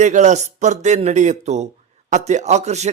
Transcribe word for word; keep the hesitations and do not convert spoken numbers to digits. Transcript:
ಸ್ಪರ್ಧೆ ನಡೆಯಿತು. ಅತಿ ಆಕರ್ಷಕ.